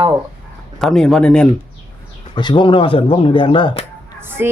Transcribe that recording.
ทำนี่ว่าเน้นๆไปสิวงเด้อว่าซั่นวงแดงๆเด้อ